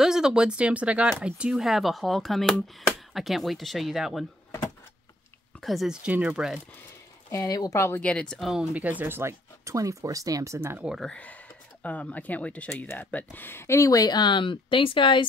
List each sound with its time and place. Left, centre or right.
0.0 s speech: centre
5.6 s speech: centre
5.9 s speech: centre
7.4 s speech: left
7.7 s speech: left
8.0 s speech: centre
8.4 s speech: centre
8.7 s speech: right
11.8 s speech: centre; by 15.2 s left